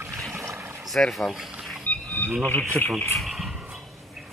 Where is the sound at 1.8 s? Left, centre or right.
Left.